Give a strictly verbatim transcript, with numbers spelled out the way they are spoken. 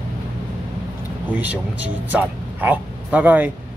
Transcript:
非常之赞。好，大概。